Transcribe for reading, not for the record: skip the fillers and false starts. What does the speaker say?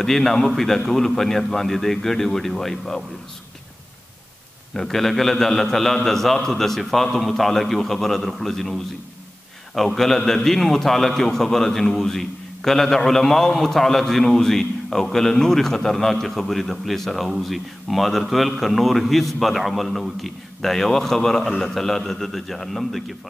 دې نامه پیدا کولو په نیت باندې دی ګډې وډې وایي په هغو مجلسو کې. نو کله کله د الله تعالی د ذات او د صفاتو متعلق یو خبره در خوله ځینې وځي، او کله د دین متعلق یو خبره ځینې وځي، کله د علماو متعلق ځینې وځي، او کله نورې خطرناکې خبرې د خولې سره وځي. ما درته ویل که نور هیڅ بد عمل نه وکړي، دا یوه خبره الله تعالی د ده د جهنم د کفایت.